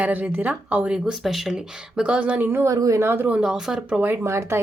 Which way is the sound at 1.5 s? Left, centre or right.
Right.